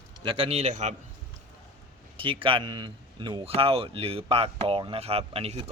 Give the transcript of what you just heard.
แล้วก็นี่เลยครับ ที่กันหนูเข้าหรือปากกองนะครับ อันนี้คือ